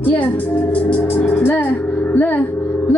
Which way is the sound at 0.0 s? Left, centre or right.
Left.